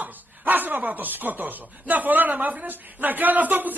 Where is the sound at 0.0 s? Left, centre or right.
Right.